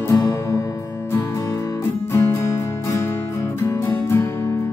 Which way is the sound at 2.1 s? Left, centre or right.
Left.